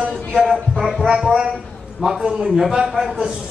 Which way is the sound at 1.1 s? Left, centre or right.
Centre.